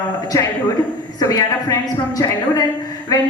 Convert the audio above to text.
childhood. So we are friends from childhood, and when